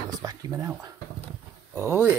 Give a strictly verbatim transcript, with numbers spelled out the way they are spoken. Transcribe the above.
Let's vacuum it out. Oh yeah.